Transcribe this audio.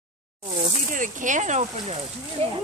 Oh, he did a can opener.